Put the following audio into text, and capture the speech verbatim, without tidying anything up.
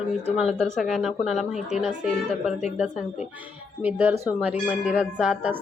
आणि तुम्हाला तर सगळ्यांना, कुणाला माहिती नसेल तर परत एकदा सांगते, मी दर सोमवारी मंदिरात जात असते.